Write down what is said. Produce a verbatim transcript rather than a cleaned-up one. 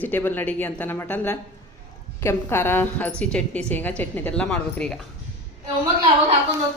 Vegetable ಅಡಿಗೆ ಅಂತ ನಮ್ಮಟ ಅಂದ್ರೆ ಕೆಂಪು ಖಾರ, ಹಸಿ ಚಟ್ನಿ, ಶೇಂಗಾ ಚಟ್ನಿ ಇದೆಲ್ಲ ಮಾಡ್ಬೇಕ್ರಿ ಈಗ. ಒಮ್ಮಗ್ಲ ಅವಾಗ ಹಾಕೊಂಡು.